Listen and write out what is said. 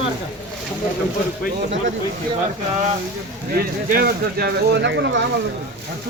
100 रुपये, 100 रुपये, मार्का. हो, नको नको, आम्हाला नको.